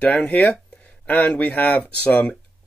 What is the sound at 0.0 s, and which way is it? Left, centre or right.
A man's voice, left.